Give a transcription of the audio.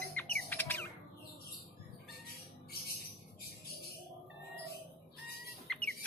(no speech)